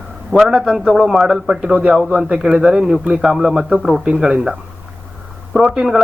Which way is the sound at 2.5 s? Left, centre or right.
Right.